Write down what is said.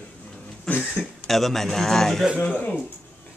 Over my life.